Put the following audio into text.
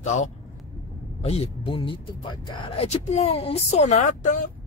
Tal. Aí, bonito pra caralho. É tipo um Sonata.